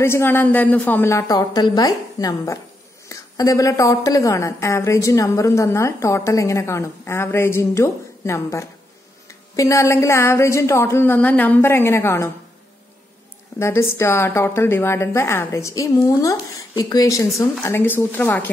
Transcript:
Average കാണാൻ എന്തായിരുന്നു formula? Total by number. അതേപോലെ ടോട്ടൽ കാണാൻ ആവറേജും നമ്പറും തന്നാൽ ടോട്ടൽ എങ്ങനെ കാണും? Average into number. പിന്നെ അല്ലെങ്കിൽ ആവറേജും ടോട്ടലും തന്നാൽ നമ്പർ എങ്ങനെ കാണും? That is total divided by average. ഈ മൂന്ന് ഇക്വേഷൻസും അല്ലെങ്കിൽ സൂത്രവാക്യങ്ങളും.